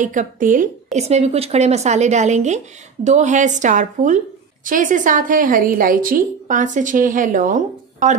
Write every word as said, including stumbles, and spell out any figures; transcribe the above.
एक कप तेल, इसमें भी कुछ खड़े मसाले डालेंगे। दो है स्टार फूल, छह से सात है हरी इलायची, पांच से छह है लौंग और।